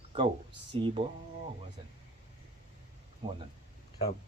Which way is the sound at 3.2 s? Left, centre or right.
Centre.